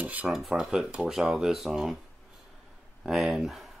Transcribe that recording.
Up front before I put, of course, all this on. And